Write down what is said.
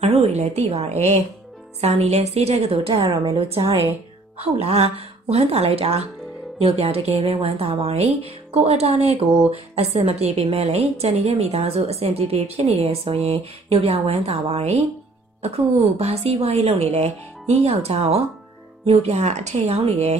ငါတို့တွေလည်းသိပါတယ်။ဇာနီလည်းဆေးတက္ကသိုလ်တက်ရတော့မယ်လို့ကြားတယ်။ဟုတ်လား၊ဝမ်းသာလိုက်တာ။ညိုပြတကယ်ပဲဝမ်းသာပါတယ်။ကိုအတားနဲ့ကိုအစင်မပြေပေမဲ့လည်းကြံနေတဲ့မိသားစုအဆင်ပြေပြေဖြစ်နေတယ်ဆိုရင်ညိုပြဝမ်းသာပါတယ်။အခုဘာစီးပွားရေးလုပ်နေလဲ။ညီယောက်ျားရော။ညိုပြအထည်ရောင်းနေတယ်။